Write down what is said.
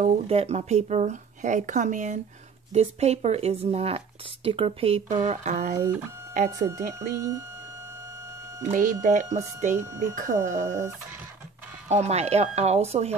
That my paper had come in. This paper is not sticker paper. I accidentally made that mistake because on my, I also